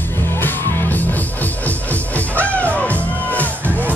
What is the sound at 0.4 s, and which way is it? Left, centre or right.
Music, left.